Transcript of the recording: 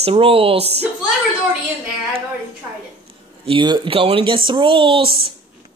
The rules. The flavor's already in there. I've already tried it. You're going against the rules.